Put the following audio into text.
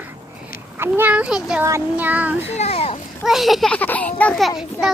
안녕 해줘, 안녕. 싫어요. 왜? 너.